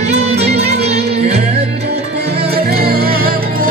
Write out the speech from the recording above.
Και το παράπονο.